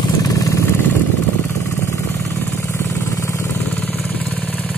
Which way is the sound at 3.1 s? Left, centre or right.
Left.